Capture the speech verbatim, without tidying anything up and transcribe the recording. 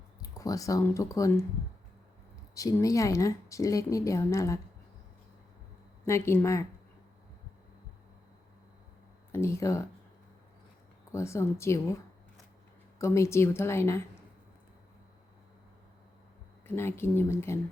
ครัวซองทุกคน ชิ้นไม่ใหญ่นะ ชิ้นเล็กนิดเดียวน่ารัก น่ากินมาก อันนี้ก็ครัวซองจิ๋ว ก็ไม่จิ๋วเท่าไหร่นะ ก็น่ากินอยู่เหมือนกัน